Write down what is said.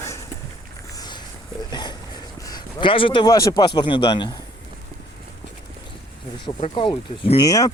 Кажете ваші паспортні дані. Ви що, прикалуєтесь? Ні.